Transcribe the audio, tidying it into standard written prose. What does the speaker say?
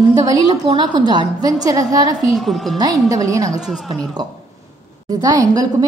இந்த வழியில் போனால் கொஞ்சம் அட்வென்ச்சரஸான ஃபீல் கொடுக்கும் தான் இந்த வழியை நாங்கள் சூஸ் பண்ணியிருக்கோம். இதுதான் எங்களுக்குமே.